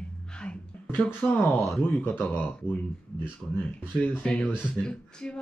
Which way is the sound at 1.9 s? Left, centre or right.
Left.